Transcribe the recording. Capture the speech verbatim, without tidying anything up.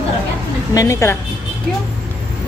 मैंने करा। क्यों?